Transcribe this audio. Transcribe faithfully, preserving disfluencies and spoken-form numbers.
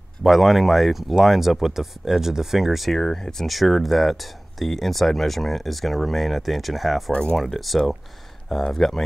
By lining my lines up with the edge of the fingers here, it's ensured that the inside measurement is gonna remain at the inch and a half where I wanted it. So, uh, I've got my